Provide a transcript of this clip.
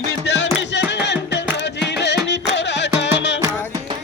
విద్యా మిషన్ అంటే రాజీ లేని పోరాటమా.